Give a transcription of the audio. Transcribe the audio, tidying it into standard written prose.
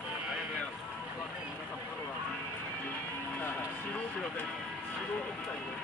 ありがとうございます。素人がね、素人みたい。